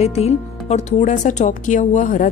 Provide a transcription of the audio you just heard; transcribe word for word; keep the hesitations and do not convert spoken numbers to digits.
तिल और थोड़ा सा चॉप किया हुआ हरा।